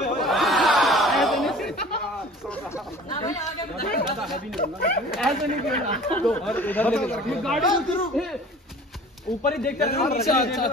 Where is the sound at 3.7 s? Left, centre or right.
Left.